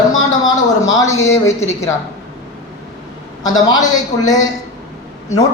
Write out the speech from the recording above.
பிரம்மாண்டமான ஒரு மாளிகையை வைத்திருக்கிறான். அந்த மாளிகைக்குள்ளே.